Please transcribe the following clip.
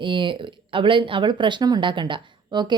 അവൾ പ്രശ്നമുണ്ടാക്കണ്ട. ഓക്കെ.